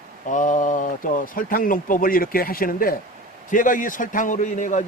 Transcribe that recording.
저 설탕 농법을 이렇게 하시는데 제가 이 설탕으로 인해 가지고.